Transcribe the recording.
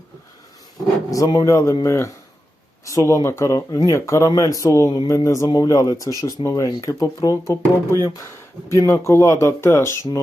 Замовляли ми солона Ні, карамель солону ми не замовляли, це щось новеньке попробуємо. Піна колада теж.